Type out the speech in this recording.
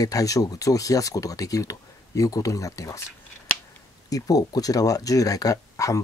対象物を冷やすことができるということになっています。一方、こちらは従来から販